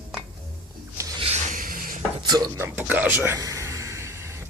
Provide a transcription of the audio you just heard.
Co on nam pokaże?